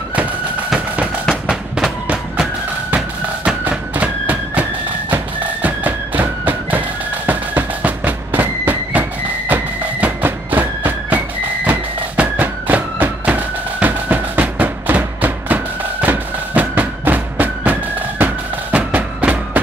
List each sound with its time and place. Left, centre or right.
3.4 s music: right